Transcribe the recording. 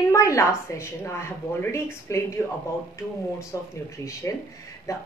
In my last session, I have already explained you about two modes of nutrition, the